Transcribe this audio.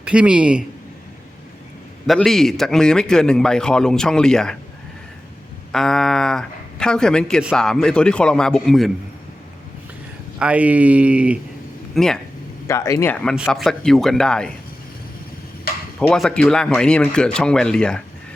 ที่มี ดัตลี่จากมือไม่เกินหนึ่งใบ call ลงช่อง rear ถ้าแข่งเป็นเกรด3ไอตัวที่ call ลงมาบวก10,000ไอ เนี่ยกับไอเนี่ยมันซับ skill กันได้ เพราะว่า skill ล่างของไอนี่มันเกิดช่อง van rear.